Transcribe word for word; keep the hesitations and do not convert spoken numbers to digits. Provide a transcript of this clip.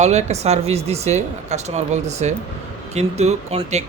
ভালো একটা সার্ভিস দিছে কাস্টমার বলতেছে, কিন্তু কন্ট্যাক্ট।